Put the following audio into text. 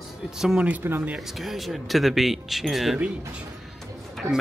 It's someone who's been on the excursion. To the beach, yeah. To the beach.